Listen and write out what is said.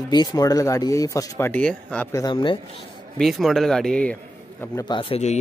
20 model गाड़ी है ये, फर्स्ट पार्टी है आपके सामने, 20 मॉडल गाड़ी है ये अपने पास है जो।